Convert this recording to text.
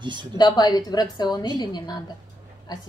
Добавить в рацион или не надо. А